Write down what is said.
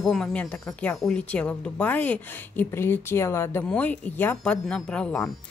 Того момента, как я улетела в Дубае и прилетела домой, я поднабрала.